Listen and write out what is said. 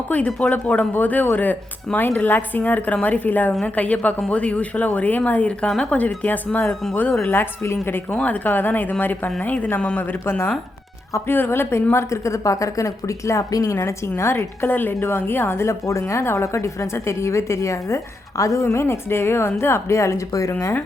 நமக்கும் இது போல் போடும்போது ஒரு மைண்ட் ரிலாக்ஸிங்காக இருக்கிற மாதிரி ஃபீல் ஆகுங்க. கையை பார்க்கும்போது யூஸ்வலாக ஒரே மாதிரி இருக்காமல் கொஞ்சம் வித்தியாசமாக இருக்கும்போது ஒரு ரிலாக்ஸ் ஃபீலிங் கிடைக்கும். அதுக்காக தான் நான் இது மாதிரி பண்ணேன். இது நம்ம விருப்பம் தான். அப்படி ஒரு வேளை பென் மார்க் இருக்கிறது பார்க்குறக்கு எனக்கு பிடிக்கல அப்படின்னு நீங்கள் நினச்சிங்கன்னா red colour let வாங்கி அதில் போடுங்க. அது அவ்வளோக்கா டிஃப்ரென்ஸாக தெரியவே தெரியாது. அதுவுமே நெக்ஸ்ட் டேவே வந்து அப்படியே அழிஞ்சு போயிருங்க.